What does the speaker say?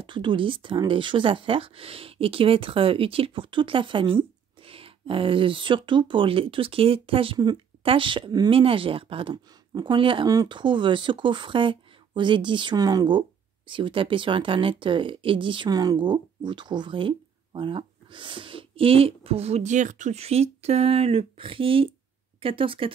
To-do list, hein, des choses à faire, et qui va être utile pour toute la famille, surtout pour tout ce qui est tâches ménagères. Pardon. Donc on trouve ce coffret aux éditions Mango. Si vous tapez sur internet édition Mango, vous trouverez. Voilà. Et pour vous dire tout de suite, le prix 14,99.